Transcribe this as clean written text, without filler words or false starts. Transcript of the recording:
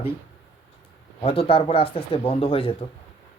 হয়তো তারপরে আস্তে আস্তে বন্ধ হয়ে যেত।